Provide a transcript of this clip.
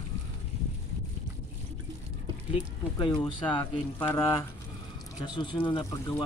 Click po kayo sa akin para sa susunod na paggawa.